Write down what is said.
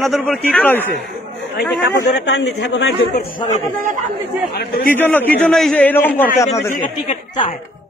আপনাদের উপর কি করা হয়েছে? কি জন্য এইরকম করছে আপনাদেরকে? টিকিট চায়।